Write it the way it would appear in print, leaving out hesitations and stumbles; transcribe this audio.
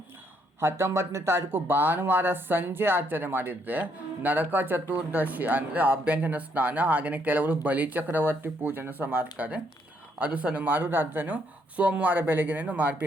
19ನೇ ತಾರೀಕು ಭಾನುವಾರ ಸಂಜೆ ಆಚರಣೆ ಮಾಡಿದರೆ ನರಕ ಚತುರ್ದಶಿ, ಅಂದರೆ ಅಭ್ಯಂಜನ ಸ್ನಾನ, ಹಾಗೆಯೇ ಕೆಲವರು ಬಲಿ ಚಕ್ರವರ್ತಿ ಪೂಜೆನ ಸಹ ಮಾಡ್ತಾರೆ. ಅದು ಸಹ ಮಾಡುವುದಾದ್ರೆ ನೀವು ಸೋಮವಾರ ಬೆಳಗ್ಗೆನೇ.